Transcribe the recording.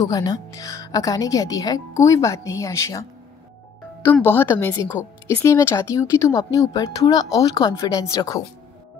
होगा ना? अकाने कहती है, कोई बात नहीं आशिया, तुम बहुत अमेजिंग हो, इसलिए मैं चाहती हूँ कि तुम अपने ऊपर थोड़ा और कॉन्फिडेंस रखो।